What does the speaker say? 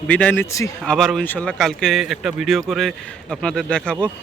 বিদায় নিচ্ছি, আবারও ইনশাল্লাহ কালকে একটা ভিডিও করে আপনাদের দেখাবো।